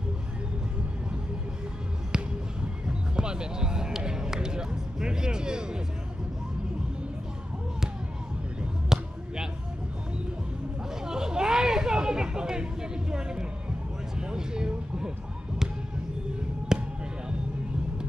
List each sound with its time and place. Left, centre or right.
2.1 s music: centre
8.8 s basketball bounce: centre
11.1 s a sound: centre
14.2 s vehicle: centre
16.7 s basketball bounce: centre